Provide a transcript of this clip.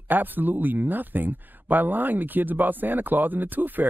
Absolutely nothing by lying to kids about Santa Claus and the Tooth Fairy.